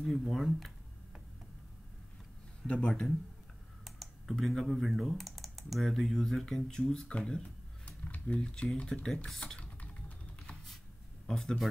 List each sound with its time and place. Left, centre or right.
0.0 s speech: centre
2.6 s speech: centre
3.8 s computer keyboard: centre
4.6 s speech: centre
7.8 s typing: left
8.7 s speech: centre
9.4 s typing: centre
11.2 s speech: centre